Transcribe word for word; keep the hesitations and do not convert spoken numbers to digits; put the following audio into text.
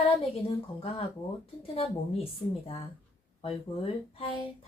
사람에게는 건강하고 튼튼한 몸이 있습니다. 얼굴, 팔,